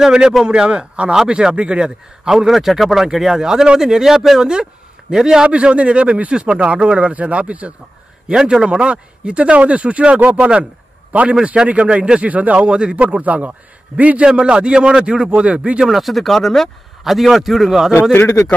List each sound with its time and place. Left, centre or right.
0.0 s a man's voice: centre
5.5 s speech: right
8.4 s speech: centre
10.2 s a man's voice: right
14.2 s speech: centre
15.9 s a man's voice: centre